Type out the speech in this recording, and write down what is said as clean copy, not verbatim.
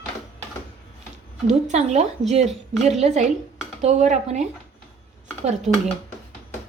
दूध चांगलं जिरलं जाईल तोवर आपण हे परतून घेऊ.